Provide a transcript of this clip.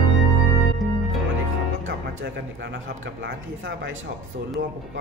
สวัสดีครับก็กลับมาเจอกันอีกแล้วนะครับ กับร้านทีซ่าไบช็อปศูนย์รวมอุปกรณ์